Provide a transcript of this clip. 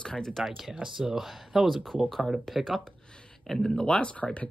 Kinds of diecast. So that was a cool car to pick up. And then the last car I picked